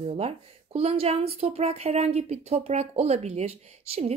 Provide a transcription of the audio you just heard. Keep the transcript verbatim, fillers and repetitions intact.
Kullanacağınız toprak herhangi bir toprak olabilir. Şimdi